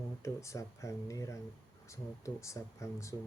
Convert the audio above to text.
Hotu sabbaṃ sumaṅgalaṃ.